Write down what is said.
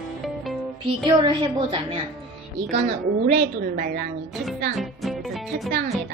비교를 해보자면 이거는 오래 둔 말랑이 책상에다.